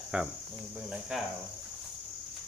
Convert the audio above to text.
ครับ เบิ่งหลังคาเอา